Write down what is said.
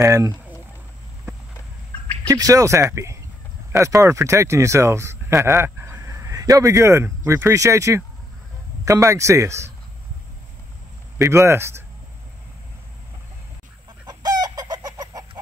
And keep yourselves happy. That's part of protecting yourselves. Y'all be good. We appreciate you. Come back and see us. Be blessed.